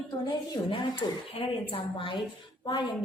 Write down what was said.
ตัวเลขที่อยู่หน้าจุดให้นักเรียนจำไว้ว่ายัง